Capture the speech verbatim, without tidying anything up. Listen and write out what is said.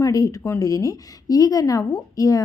ಮಾಡಿ ಇಟ್ಕೊಂಡಿದ್ದೀನಿ. ಈಗ ನಾವು.